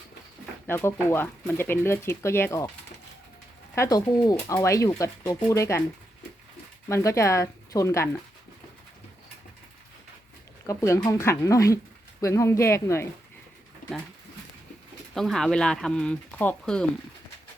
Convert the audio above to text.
แล้วก็กลัวมันจะเป็นเลือดชิดก็แยกออก ถ้าตัวผู้เอาไว้อยู่กับตัวผู้ด้วยกัน มันก็จะชนกันอะ ก็เปลืองห้องขังหน่อย เปลืองห้องแยกหน่อย นะ ต้องหาเวลาทำคอกเพิ่ม